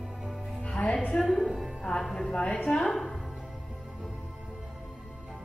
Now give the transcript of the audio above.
Halten, atmet weiter.